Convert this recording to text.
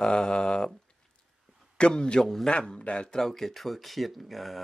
គឹមយ៉ុងណាំដែលត្រូវគេធ្វើឃាត។